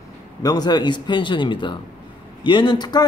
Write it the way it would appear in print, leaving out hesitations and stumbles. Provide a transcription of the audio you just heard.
명사형 expansion입니다. 얘는 특강.